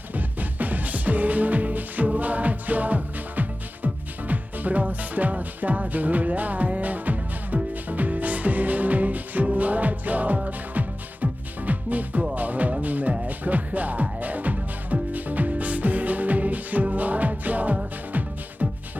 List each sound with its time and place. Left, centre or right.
0.1 s music: right